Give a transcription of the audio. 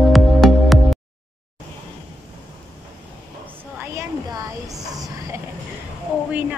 So, ayan guys. Uwi na.